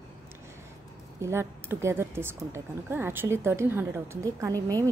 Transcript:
ఇలా టుగెదర్ తీసుకుంటే కనుక యాక్చువల్లీ 1300 అవుతుంది, కానీ మేము.